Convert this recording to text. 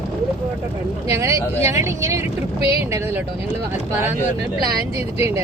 ഞങ്ങളുടെ ഇങ്ങനെ ഒരു ട്രിപ്പേ ഉണ്ടായിരുന്നില്ല കേട്ടോ. ഞങ്ങള് വാൽപ്പാറ എന്ന് പറഞ്ഞ പ്ലാൻ ചെയ്തിട്ടേ.